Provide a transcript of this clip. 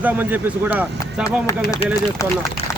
అని చెప్పేసి కూడా సభాముఖంగా తెలియజేస్తున్నాం.